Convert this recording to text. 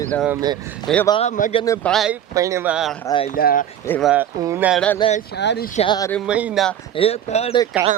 રમે એવા મગન ભાઈ પણવા હાલ્યા, એવા ઉનાળાના ચાર ચાર મહિના એ તડકા.